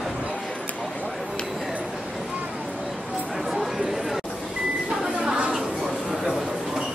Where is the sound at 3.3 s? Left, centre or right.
Centre.